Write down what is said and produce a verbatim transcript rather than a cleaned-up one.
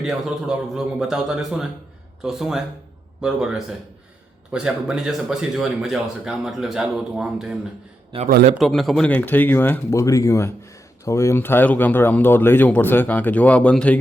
મીડિયામાં થોડું થોડું આપણે બ્લોગમાં બતાવતા રહીશું ને, તો શું હે, બરોબર રહેશે. પછી આપણે બની જશે પછી જોવાની મજા આવશે. કામ એટલે ચાલુ હતું આમ તેમ ને. ને આપણા લેપટોપને ખબર નહીં કંઈક થઈ ગયું હે, બગડી ગયું હે. તો હવે એમ થાય કે આમ થોડું અમદાવાદ લઈ જવું પડશે, કારણ કે જો આ બંધ થઈ.